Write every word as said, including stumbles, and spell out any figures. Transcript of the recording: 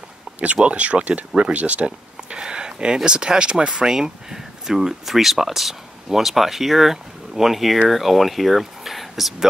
It's well constructed, rip resistant, and it's attached to my frame through three spots. One spot here, one here, and one here. It's